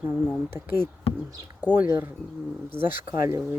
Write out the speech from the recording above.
Основному такий колір зашкалюючий.